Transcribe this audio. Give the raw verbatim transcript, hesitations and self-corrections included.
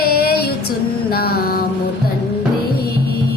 చేయుచున్నాము తండ్రి.